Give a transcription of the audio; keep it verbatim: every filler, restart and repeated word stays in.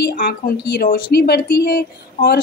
आँखों की रोशनी बढ़ती है और।